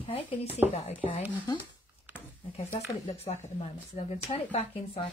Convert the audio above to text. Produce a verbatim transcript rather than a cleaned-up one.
Okay, can you see that okay? Mm-hmm. Okay, so that's what it looks like at the moment. So I'm going to turn it back inside.